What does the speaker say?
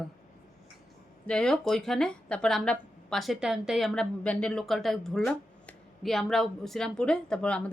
যাই হোক ওইখানে তারপর আমরা পাশের টাইমটাই আমরা ব্যান্ডেল লোকালটা ধরলাম, গিয়ে আমরা শ্রীরামপুরে, তারপর আমাদের।